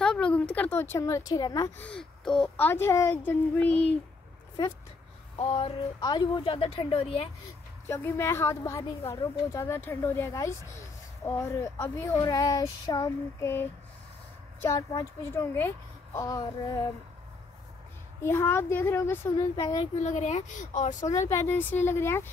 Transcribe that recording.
सब लोग उम्मीद करता हूँ अच्छे होंगे, अच्छे रहना। तो आज है जनवरी 5 और आज बहुत ज़्यादा ठंड हो रही है क्योंकि मैं हाथ बाहर नहीं निकाल रहा हूँ, बहुत ज़्यादा ठंड हो रही है गाइस। और अभी हो रहा है शाम के 4-5 बजे होंगे। और यहाँ आप देख रहे होंगे सोलर पैनल क्यों लग रहे हैं, और सोलर पैनल इसलिए लग रहे हैं।